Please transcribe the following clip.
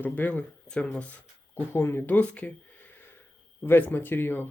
Зробили. Це у нас кухонні доски. Весь матеріал.